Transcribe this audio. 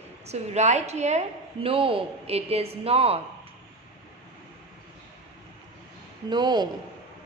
So we write here, no, it is not. No.